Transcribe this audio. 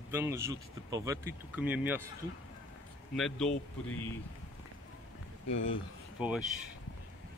Дън на жълтите павета и тук ми е мястото, не долу при какво беше?